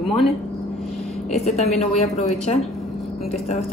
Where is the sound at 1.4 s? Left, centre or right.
Left.